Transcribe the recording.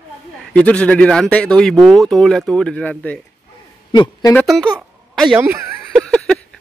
Itu sudah dirantai tuh ibu, tuh lihat tuh udah dirantai. Loh, yang datang kok ayam.